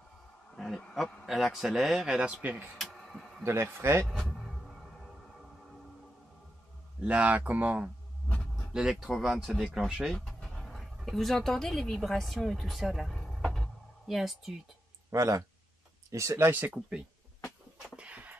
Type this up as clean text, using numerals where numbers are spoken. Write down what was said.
Allez, hop, elle accélère, elle aspire de l'air frais. Là, comment l'électrovanne s'est déclenchée. Et vous entendez les vibrations et tout ça là? Il y a un stud. Voilà. Et là, il s'est coupé.